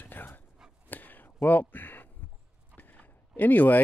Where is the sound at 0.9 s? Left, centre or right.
Left.